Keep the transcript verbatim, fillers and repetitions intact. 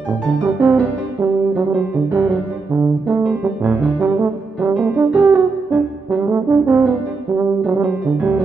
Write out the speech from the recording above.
(no speech)